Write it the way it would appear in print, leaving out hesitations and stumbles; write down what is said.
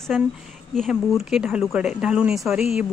ये है बूर के ढालू कड़े, ढालू नहीं सॉरी, ये।